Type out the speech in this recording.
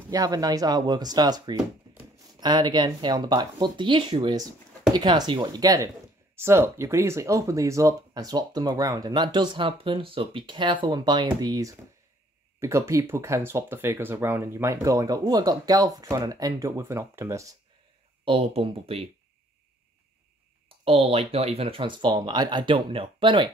You have a nice artwork of Starscream. And again, here on the back. But the issue is, you can't see what you're getting. So, you could easily open these up and swap them around. And that does happen, so be careful when buying these, because people can swap the figures around and you might go and go, oh, I got Galvatron, and end up with an Optimus. Or Bumblebee. Or, like, not even a Transformer. I don't know. But anyway,